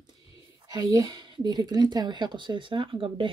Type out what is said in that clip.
Haye, dhiirigelintan waxay quseysaa gabdhaha.